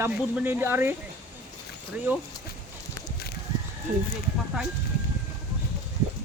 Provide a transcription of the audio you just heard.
Ambon man ni ari. Rio. Dili man ni patay.